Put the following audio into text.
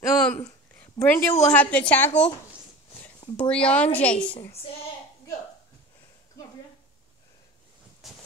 Brendan will have to tackle Breon Jason. Set, go. Come on, Breon.